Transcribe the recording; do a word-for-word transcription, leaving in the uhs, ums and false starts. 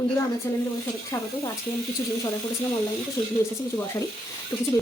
বন্ধুরা, আমার চ্যানেলে তোমাদের সবাইকে স্বাগত। তো আজকে আমি কিছু জিনিস অর্ডার করেছিলাম অনলাইনে, তো সেইগুলো এসেছে, কিছু গ্রসারি, তো কিছু।